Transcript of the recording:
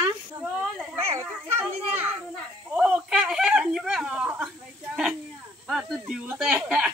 Maiv duqv ndiux daaih.